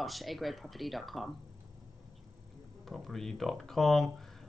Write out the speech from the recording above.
Agradeproperty.com. Property.com.